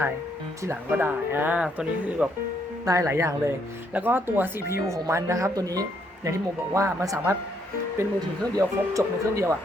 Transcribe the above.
ที่หลังก็ได้ตัวนี้คือแบบได้หลายอย่างเลย แล้วก็ตัว CPU ของมันนะครับ ตัวนี้อย่างที่ผมบอกว่ามันสามารถเป็นมือถือเครื่องเดียวครบจบในเครื่องเดียวอ่ะ